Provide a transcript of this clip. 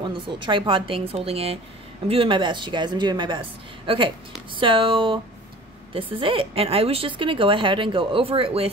One of those little tripod things holding it. I'm doing my best, you guys. I'm doing my best. Okay, so this is it. And I was just going to go ahead and go over it with